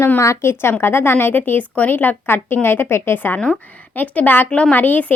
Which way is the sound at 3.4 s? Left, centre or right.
Left.